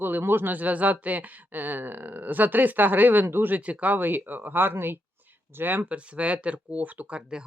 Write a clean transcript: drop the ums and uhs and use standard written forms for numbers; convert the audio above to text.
Коли можна зв'язати за 300 гривень дуже цікавий, гарний джемпер, светер, кофту, кардиган.